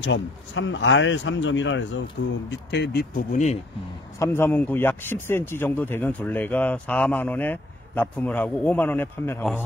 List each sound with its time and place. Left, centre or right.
0.0 s speech: left
4.2 s a man's voice: centre